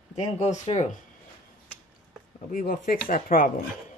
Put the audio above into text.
Didn't go through. But we will fix that problem.